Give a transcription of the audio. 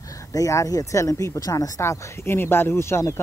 They out here telling people, trying to stop anybody who's trying to come.